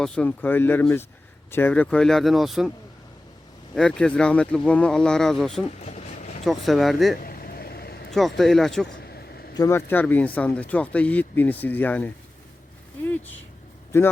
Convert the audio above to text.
Olsun, köylülerimiz, çevre köylerden olsun. Herkes rahmetli babamı Allah razı olsun. Çok severdi. Çok da el açık, cömertkar bir insandı. Çok da yiğit birisiydi yani. Hiç. Dün.